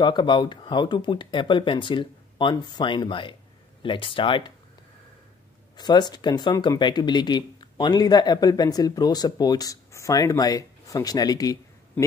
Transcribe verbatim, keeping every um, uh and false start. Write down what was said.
Talk about how to put Apple Pencil on Find My. Let's start. First, confirm compatibility. Only the Apple Pencil Pro supports Find My functionality.